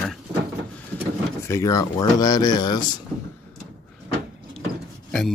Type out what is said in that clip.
Figure out where that is. And